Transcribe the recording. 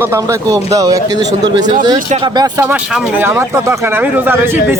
দামটা কম দাও, 1 কেজি সুন্দর বেশি হয়েছে। 20 টাকা ব্যস্ত আমার সামনে, আমার তো দরকার নেই, আমি রোজা বেশি।